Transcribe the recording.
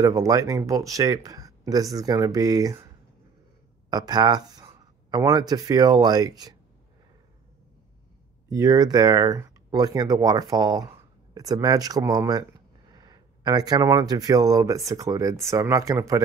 Bit of a lightning bolt shape. This is going to be a path. I want it to feel like you're there looking at the waterfall. It's a magical moment, and I kind of want it to feel a little bit secluded, so I'm not going to put